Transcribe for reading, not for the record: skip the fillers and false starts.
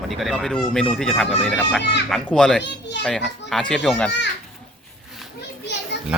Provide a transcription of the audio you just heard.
วันนี้ก็ได้เราไปดูเมนูที่จะทำกันวันนี้นะครับไปหลังครัวเลยไปหาเชฟยงกัน